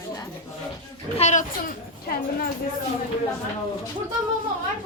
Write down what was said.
Her atın kendine özel sınırı var. Burada mama var.